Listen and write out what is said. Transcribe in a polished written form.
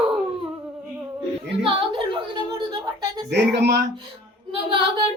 ఏంటి? బావగారు. దేనికమ్మా? మా బావగారు.